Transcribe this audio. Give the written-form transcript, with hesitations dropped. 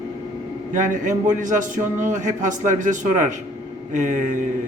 Yani embolizasyonu hep hastalar bize sorar.